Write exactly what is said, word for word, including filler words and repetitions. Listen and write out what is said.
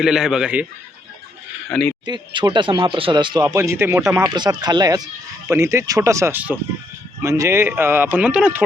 केलेलं आहे बघा हे. आणि ते छोटासा महाप्रसाद असतो. आपण जिथे मोठा महाप्रसाद खाल्ला आहेच, पण इथे छोटासा असतो. म्हणजे अं, आपण म्हणतो ना.